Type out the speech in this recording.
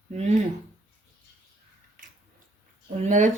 உண்மையிலே.